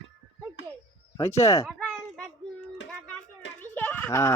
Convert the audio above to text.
হয়েছে? হ্যাঁ।